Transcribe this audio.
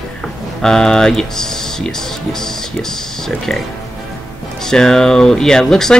Yes, okay. So, yeah, it looks like